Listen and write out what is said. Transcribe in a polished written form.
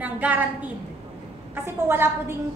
Ng guaranteed. Kasi po wala po ding